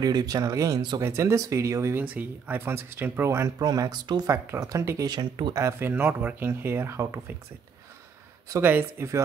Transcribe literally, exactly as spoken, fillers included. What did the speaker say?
YouTube channel again. So guys, in this video we will see iPhone sixteen Pro and Pro Max two-factor authentication two F A not working here, how to fix it. So guys, if you are